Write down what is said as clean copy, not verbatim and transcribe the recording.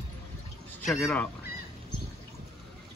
Let's check it out.